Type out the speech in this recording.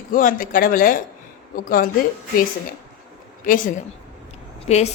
அந்த கடவுளை உட்காந்து பேசுங்க பேசுங்க. பேசி.